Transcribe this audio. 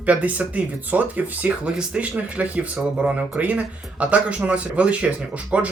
50% всіх логістичних шляхів Сил оборони України, а також наносять величезні ушкодження.